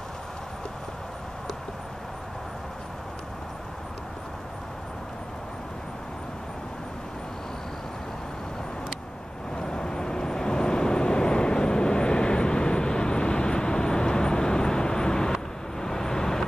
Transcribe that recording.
(no speech)